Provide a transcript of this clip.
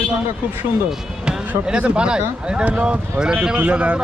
খুব সুন্দর, সবকিছু বানায়। আর এটা হলো ওইটা একটু খুলে দেন।